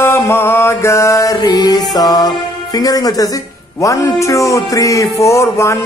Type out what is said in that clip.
మా గ రి సా. ఫింగరింగ్ వచ్చేసి 1 2 3 4 1.